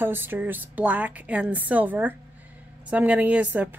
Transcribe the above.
Coasters black and silver. So I'm going to use the